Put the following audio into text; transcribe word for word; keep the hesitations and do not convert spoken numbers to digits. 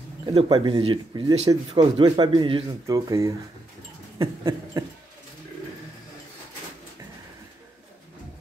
Cadê o Pai Benedito? Podia deixar de ficar os dois Pai Benedito no toco aí.